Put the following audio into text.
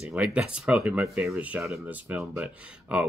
Like, that's probably my favorite shot in this film, but oh,